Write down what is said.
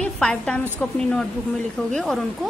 5 time उसको अपनी notebook में लिखोगे और उनको।